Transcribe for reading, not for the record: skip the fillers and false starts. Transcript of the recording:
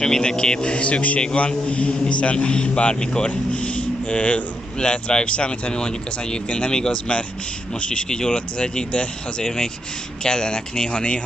Mindenképp szükség van, hiszen bármikor lehet rájuk számítani, mondjuk ez egyébként nem igaz, mert most is kigyulladt az egyik, de azért még kellenek néha-néha.